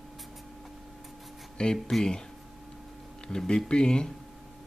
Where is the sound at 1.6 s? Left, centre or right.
Left.